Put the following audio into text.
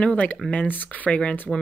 No like men's fragrance, women's.